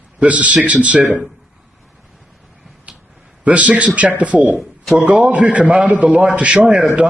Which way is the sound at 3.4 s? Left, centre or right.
Right.